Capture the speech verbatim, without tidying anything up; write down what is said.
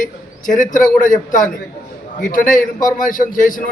చరిత్ర కూడా చెప్తాంది. ఇట్లనే ఇన్ఫర్మేషన్ చేసిన.